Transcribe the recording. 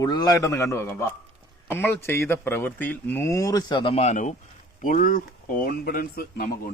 ഫുള്ളായിട്ടൊന്ന് കണ്ടു നോക്കാം. വാ. നമ്മൾ ചെയ്ത പ്രവൃത്തിയിൽ 100% ഫുൾ കോൺഫിഡൻസ് നമുക്കുണ്ട്.